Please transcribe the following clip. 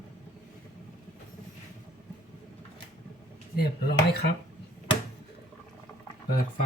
เรียบร้อยครับ เปิดฝา